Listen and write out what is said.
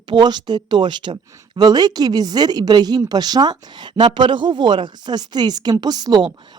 Пошти тощо. Великий візир Ібрагім Паша на переговорах з австрійським послом.